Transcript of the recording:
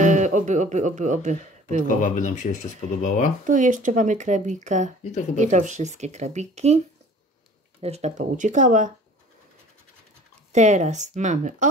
Oby, oby, oby, oby było. Podkowa by nam się jeszcze spodobała. Tu jeszcze mamy krabika. I to chyba I to wszystkie krabiki. Reszta pouciekała. Teraz mamy.